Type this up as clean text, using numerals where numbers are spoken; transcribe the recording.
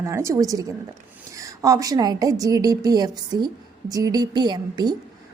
എന്നാണ് ചോദിച്ചിരിക്കുന്നത്. ഓപ്ഷനായിട്ട് GDP FC, GDP MP,